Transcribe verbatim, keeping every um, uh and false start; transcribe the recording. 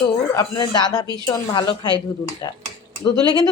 আপনাদের দাদা ভীষণ ভালো খায় ধুদুলটা। ধুদুলে কিন্তু।